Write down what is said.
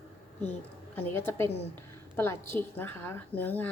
นี่อันนี้ก็จะเป็นประหลัดขิกนะคะ เนื้องา